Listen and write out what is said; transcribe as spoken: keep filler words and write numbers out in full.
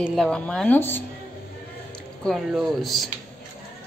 El lavamanos con los